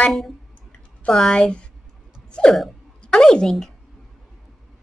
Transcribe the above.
1 5 0. Amazing.